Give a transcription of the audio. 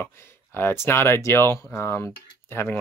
It's not ideal having